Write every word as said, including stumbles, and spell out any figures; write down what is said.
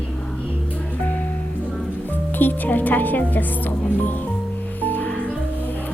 Teacher Tasha just saw me.